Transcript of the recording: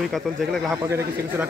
কাতল যেগুলো লাহা পাকে রেখে সেগুলো।